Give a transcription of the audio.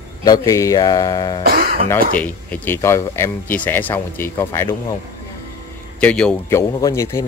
Đôi khi anh nói chị thì chị coi em chia sẻ xong rồi chị coi phải đúng không? Cho dù chủ nó có như thế.